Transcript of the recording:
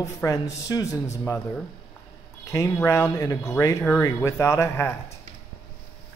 Friend Susan's mother came round in a great hurry without a hat.